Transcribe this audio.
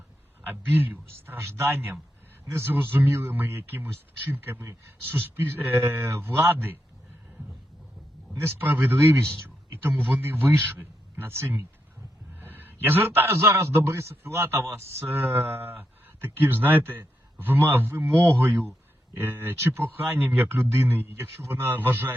А біллю, стражданням, незрозумілими якимось вчинками влади, несправедливістю, і тому вони вийшли на цей мітинг. Я звертаюся зараз до Бориса Філатова з таким, знаєте, вимогою чи проханням як людини, якщо вона вважає.